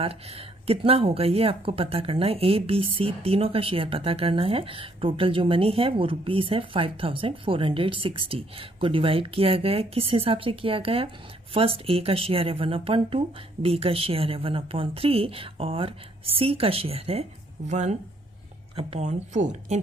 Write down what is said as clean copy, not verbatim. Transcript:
कितना होगा ये आपको पता करना है। A B C तीनों का शेयर पता करना है। टोटल जो मनी है वो रुपीस है 5460 को डिवाइड किया गया है। किस हिसाब से किया गया? फर्स्ट ए का शेयर है 1/2, बी का शेयर है 1/3 और सी का शेयर है 1/4। इन